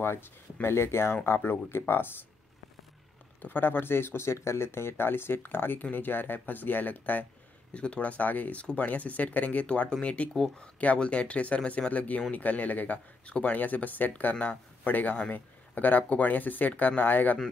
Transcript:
आज मैं लेके आया हूँ आप लोगों के पास। तो फटाफट से इसको सेट कर लेते हैं। ये टाली सेट आगे क्यों नहीं जा रहा है, फंस गया है लगता है। इसको थोड़ा सा आगे, इसको बढ़िया से सेट करेंगे तो ऑटोमेटिक वो क्या बोलते हैं थ्रेसर में से मतलब गेहूँ निकलने लगेगा। इसको बढ़िया से बस सेट करना पड़ेगा हमें। अगर आपको बढ़िया से सेट करना आएगा।